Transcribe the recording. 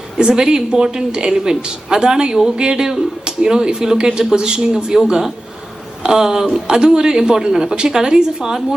Is a very important element. അതാണ് യോഗയുടെ, if you look at the positioning of yoga, അതും ഒരു important ആണ്. പക്ഷേ Kalari is a far more